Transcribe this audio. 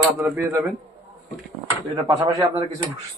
আপনারা পেয়ে যাবেন। তো এটার পাশাপাশি আপনারা কিছু।